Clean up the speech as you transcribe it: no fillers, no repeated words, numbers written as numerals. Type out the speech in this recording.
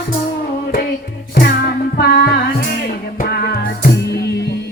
মোরে সাম্পানের মাঝি।